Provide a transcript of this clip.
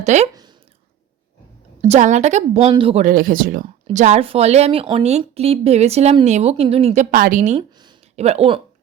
জানলাটাকে বন্ধ করে রেখেছিল, যার ফলে আমি অনেক ক্লিপ ভেবেছিলাম নেব, কিন্তু নিতে পারিনি। এবার ও।